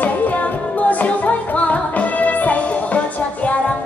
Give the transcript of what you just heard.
嫌我伤歹看，驶著好车惊人。